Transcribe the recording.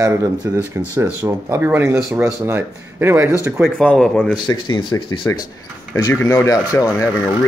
Added them to this consist. So I'll be running this the rest of the night. Anyway, just a quick follow-up on this 1666. As you can no doubt tell, I'm having a